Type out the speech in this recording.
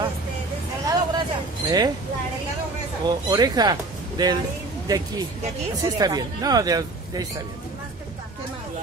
Delgado gruesa. ¿Eh? Delgado gruesa. Oreja de aquí. ¿De aquí? Sí está bien. No, de ahí está bien. ¿Qué más?